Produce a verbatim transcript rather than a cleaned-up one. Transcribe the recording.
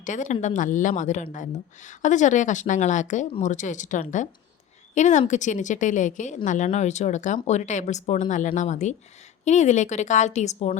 മറ്റേത് രണ്ടും നല്ല മധുരം ഉണ്ടായിരുന്നു. അത് ചെറിയ കഷ്ണങ്ങളാക്കി മുറിച്ച് വെച്ചിട്ടുണ്ട്. ഇനി നമുക്ക് ചീനിച്ചട്ടിയിലേക്ക് നല്ലെണ്ണ ഒഴിച്ചു കൊടുക്കാം. ഒരു ടേബിൾ സ്പൂൺ നല്ലെണ്ണ മതി. ഇനി ഇതിലേക്കൊരു കാൽ ടീസ്പൂൺ.